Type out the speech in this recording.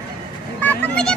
पापा मुझे।